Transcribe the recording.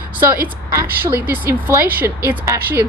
So it's actually, this inflation, it's actually a